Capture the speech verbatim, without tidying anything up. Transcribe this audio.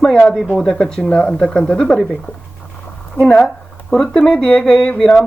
ವಿಸ್ಮಯಾದಿಬೋಧಕ ಚಿಹ್ನ ಅಂತಕ್ಕಂಥದ್ದು ಬರಿಬೇಕು. ಇನ್ನು वृत्त में दिए गए विराम.